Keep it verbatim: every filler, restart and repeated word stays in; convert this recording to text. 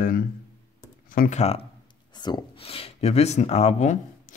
Von k. So, wir wissen aber,